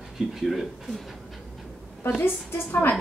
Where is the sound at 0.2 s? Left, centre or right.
Centre.